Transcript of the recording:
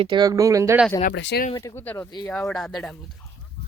રીતે કંઈક ડુંગળીના દડા છે ને આપણે સિનેમેટિક ઉતારો તો એ આવડા દડા મિત્રો.